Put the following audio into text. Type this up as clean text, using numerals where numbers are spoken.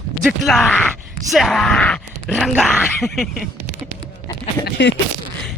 जिंकला शहा रंगा.